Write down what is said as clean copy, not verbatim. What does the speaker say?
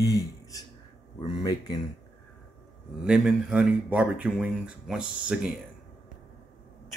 We're making lemon honey barbecue wings once again.